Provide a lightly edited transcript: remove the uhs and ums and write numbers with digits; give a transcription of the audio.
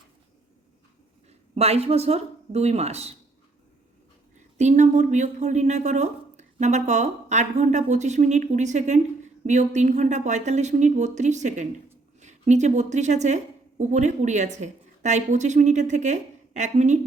22 বছর 2 মাস। 3 নম্বর বিয়োগফল নির্ণয় করো। নাম্বার ক, 8 ঘন্টা 25 মিনিট 20 সেকেন্ড বিয়োগ 3 ঘন্টা 45 মিনিট 32 সেকেন্ড। নিচে 32 আছে, উপরে 20 আছে, তাই 25 মিনিটের থেকে 1 মিনিট।